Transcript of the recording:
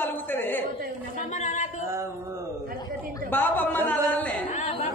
అలుగుతుంది. బాబమ్మ నాదాలనే.